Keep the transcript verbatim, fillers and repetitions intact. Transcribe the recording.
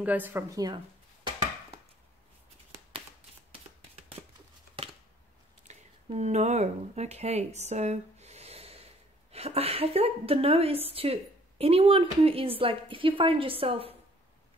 Goes from here. No. Okay, so I feel like the no is to anyone who is like, if you find yourself